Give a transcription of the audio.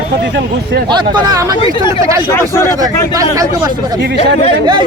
দিয়েছেন, বুঝছে। অত না, আমাকে স্ট্যান্ডে কালকে 500 টাকা দেয়, কালকে 500 টাকা। কি বিষয়? এই।